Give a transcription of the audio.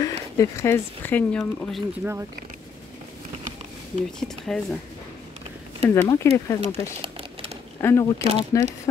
Les fraises premium, origine du Maroc. Une petite fraise. Ça nous a manqué les fraises, n'empêche. 1,49 €.